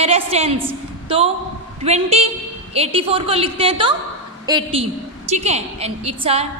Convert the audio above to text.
Tense, तो 20, 84 को लिखते हैं तो 80, ठीक है, and it's are.